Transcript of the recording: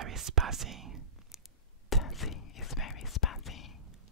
Very spicy. Tassie is very spicy.